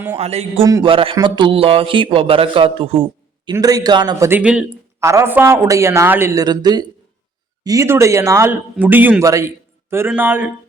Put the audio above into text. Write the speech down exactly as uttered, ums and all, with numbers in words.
அலைக்கும் வரஹ்மத்துல்லாஹி வபரகாத்துஹு. இன்றைக்கான பதிவில் அரஃபா உடைய நாளிலிருந்து ஈதுடைய நாள் முடியும் வரை பெருநாள்.